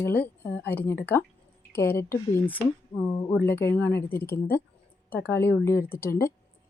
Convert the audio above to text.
അരിഞ്ഞെടുക്കാം. ക്യാരറ്റും ബീൻസും ഉരുളക്കിഴങ്ങുമാണ് എടുത്തിരിക്കുന്നത്. തക്കാളി ഉള്ളി എടുത്തിട്ടുണ്ട്.